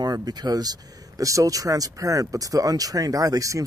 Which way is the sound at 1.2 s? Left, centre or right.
Right.